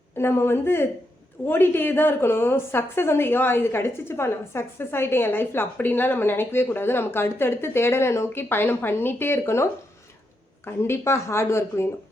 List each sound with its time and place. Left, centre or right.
0.2 s a woman's voice: left
10.7 s speech: left